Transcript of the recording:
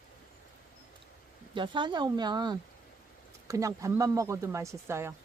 산에 오면 그냥 밥만 먹어도 맛있어요.